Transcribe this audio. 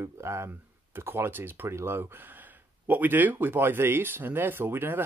The quality is pretty low. What we do, we buy these, and therefore we don't ever